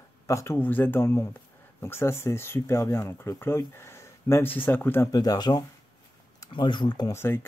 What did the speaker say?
partout où vous êtes dans le monde. Donc ça, c'est super bien. Donc le cloud, même si ça coûte un peu d'argent, moi je vous le conseille.